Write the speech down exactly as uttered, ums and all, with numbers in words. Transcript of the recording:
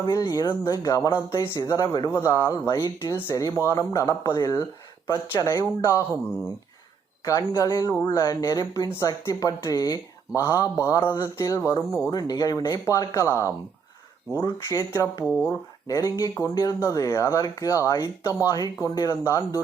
உணவில் இருந்து கவனத்தை சிதற விடுவதால் வயிற்றில் செரிமானம் நடப்பதில் பிரச்சனை உண்டாகும். கண்களில் உள்ள நெருப்பின் சக்தி பற்றி மகாபாரதத்தில் வரும் ஒரு நிகழ்வினை பார்க்கலாம். குருக்ஷேத்திர போர் நெருங்கிக் கொண்டிருந்தது. அதற்கு ஆயத்தமாகிக் கொண்டிருந்தான்.